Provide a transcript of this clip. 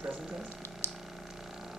Present tense.